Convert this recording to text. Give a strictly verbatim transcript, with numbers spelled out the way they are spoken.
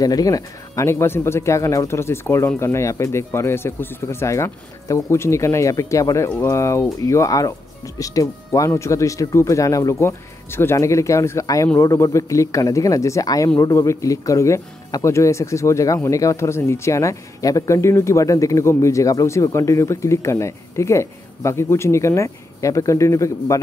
जाना, ठीक है ना। आने के बाद सिंपल से क्या करना है और थोड़ा सा स्क्रॉल डाउन करना है। यहाँ पे देख पा रहे हो ऐसे कुछ इस प्रकार से आएगा, तो वो कुछ नहीं करना है। यहाँ पे क्या बढ़ रहा है, you are step one हो चुका है, तो स्टेप टू पे जाना है हम लोग को। इसको जाने के लिए क्या करना है, इसका I am not robot पे क्लिक करना है, ठीक है ना। जैसे I am not robot पे क्लिक करोगे आपका जो है सक्सेस हो जाएगा। होने के बाद थोड़ा सा नीचे आना है, यहाँ पे कंटिन्यू की बटन देखने को मिल जाएगा, आप लोग उसी पे कंटिन्यू पे क्लिक करना है, ठीक है। बाकी कुछ नहीं करना है, यहाँ पे कंटिन्यू पे बटन।